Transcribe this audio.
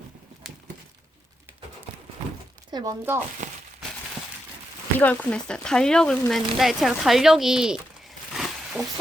제일 먼저 이걸 구매했어요. 달력을 구매했는데 제가 달력이 없어.